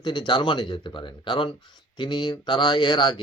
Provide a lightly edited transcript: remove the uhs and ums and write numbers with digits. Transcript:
তিনি জার্মানি যেতে পারেন, কারণ তারা এর আগে।